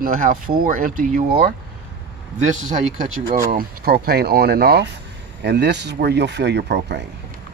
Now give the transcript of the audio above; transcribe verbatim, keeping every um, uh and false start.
You know how full or empty you are. This is how you cut your um, propane on and off, and this is where you'll fill your propane.